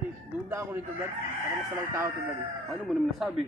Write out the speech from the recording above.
Duda ako dito, Brad. Parang masamang tao to, Brad. Paano mo naman nasabi?